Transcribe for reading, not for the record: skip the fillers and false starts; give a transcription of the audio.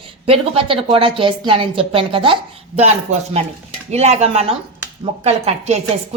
పెరుగు పచ్చడి కూడా చేస్తున్నానని చెప్పాను కదా, దానికోసమని ఇలాగ మనం ముక్కలు కట్ చేసేసుకుని.